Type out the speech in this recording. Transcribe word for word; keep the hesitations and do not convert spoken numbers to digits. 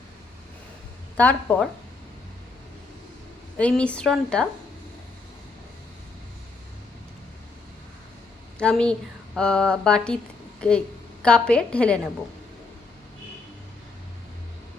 তারপর এই মিশ্রণটা আমি বাটি কাপে ঢেলে নেব।